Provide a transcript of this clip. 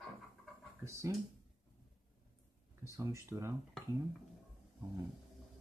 Fica assim. Fica só misturar um pouquinho. Vamos.